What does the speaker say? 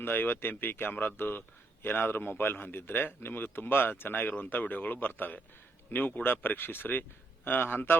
ಒಂದು 50 MP ಕ್ಯಾಮ್ರಾದ್ದು ಏನಾದರೂ mobile ಹೊಂದಿದ್ದರೆ ನಿಮಗೆ ತುಂಬ ಚೆನ್ನಾಗಿರುವಂಥ ವಿಡಿಯೋಗಳು ಬರ್ತವೆ. ನೀವು ಕೂಡ ಪರೀಕ್ಷಿಸ್ರಿ. ಅಂಥ.